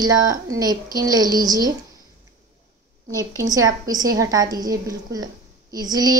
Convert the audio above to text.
गीला नेपकिन ले लीजिए, नेपकिन से आप इसे हटा दीजिए, बिल्कुल इजीली।